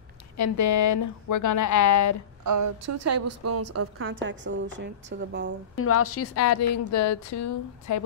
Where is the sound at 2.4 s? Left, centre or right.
Right.